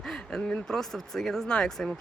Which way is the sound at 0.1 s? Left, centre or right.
Centre.